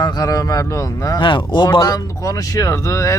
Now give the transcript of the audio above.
Karaömerlioğlu'na. He, o Oradan konuşuyordu.